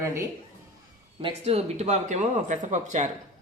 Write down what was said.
అండి. నెక్స్ట్ బిట్టుబాబుకేమో పెసరపప్పు చారు.